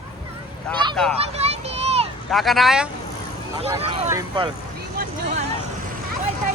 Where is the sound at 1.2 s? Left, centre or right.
Centre.